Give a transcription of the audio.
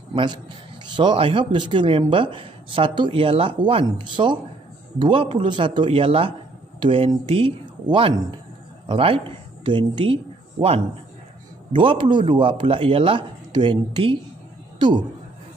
So I hope you still remember, 1 ialah 1. So 21 ialah 21. Alright, 21. 22 pula ialah 22.